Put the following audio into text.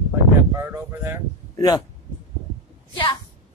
Like that bird over there? Yeah. Yeah.